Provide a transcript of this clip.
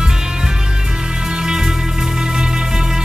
(no speech)